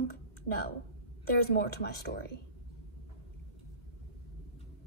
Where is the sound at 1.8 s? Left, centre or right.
Left.